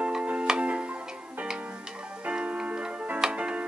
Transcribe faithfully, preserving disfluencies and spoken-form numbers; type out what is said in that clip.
(no speech)